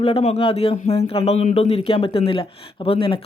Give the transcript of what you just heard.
ഇവളുടെ മുഖം അധികം കണ്ടോണ്ടൊന്നും ഇരിക്കാൻ പറ്റുന്നില്ല. അപ്പോൾ നിനക്ക്.